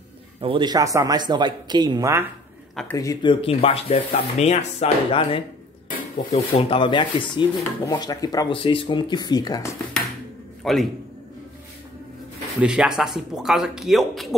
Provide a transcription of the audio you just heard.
Não vou deixar assar mais, senão vai queimar. Acredito eu que embaixo deve estar bem assado já, né? Porque o forno estava bem aquecido. Vou mostrar aqui pra vocês como que fica. Olha aí. Vou deixar assar assim por causa que eu que